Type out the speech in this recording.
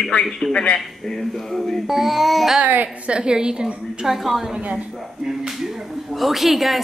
Reached Vanessa. All right, so here you can try calling him again. Okay, guys.